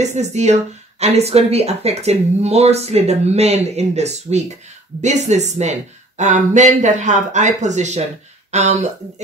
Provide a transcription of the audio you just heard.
Business deal, and it's going to be affecting mostly the men in this week. Businessmen, men that have high position.